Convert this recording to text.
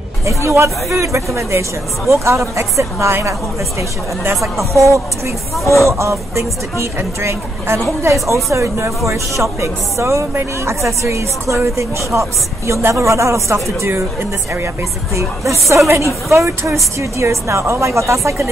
If you want food recommendations, walk out of exit 9 at Hongdae Station and there's like the whole street full of things to eat and drink. And Hongdae is also known for its shopping. So many accessories, clothing shops. You'll never run out of stuff to do in this area basically. There's so many photo studios now. Oh my god, that's like an